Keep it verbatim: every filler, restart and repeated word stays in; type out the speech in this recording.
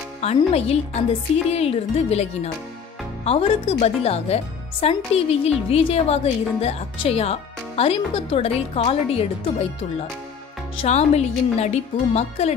அண்மையில் அந்த சீரியலிலிருந்து விலகினார். அவருக்கு பதிலாக சன் டிவியில் விஜேவாக இருந்த அக்ஷயா அறிமுகத் தொடரில் காலடி எடுத்து வைத்துள்ளார். ஷாமிலியின் நடிப்பு மக்களிடையே.